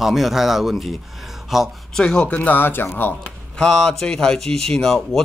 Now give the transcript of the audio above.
好，没有太大的问题。好，最后跟大家讲哈，它这一台机器呢，我。